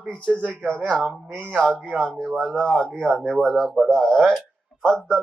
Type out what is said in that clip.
पीछे से कह रहे हैं हम नहीं, आगे आने वाला, आगे आने वाला बड़ा है। फद्दल।